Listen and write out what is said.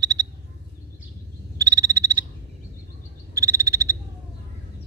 (no speech)